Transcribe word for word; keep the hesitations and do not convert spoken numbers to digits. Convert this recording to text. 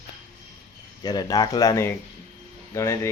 ત્યારે દાખલાની ગણતરી.